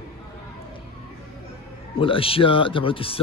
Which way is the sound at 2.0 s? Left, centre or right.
Left.